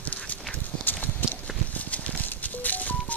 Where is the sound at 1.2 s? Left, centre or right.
Left.